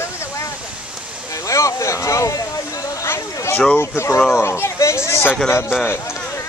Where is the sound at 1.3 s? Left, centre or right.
Left.